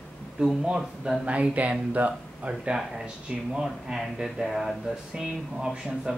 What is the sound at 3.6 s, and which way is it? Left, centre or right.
Speech, centre.